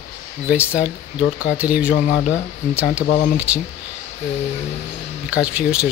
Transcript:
Vestel 4K televizyonlarda internete bağlamak için birkaç bir şey göstereceğim.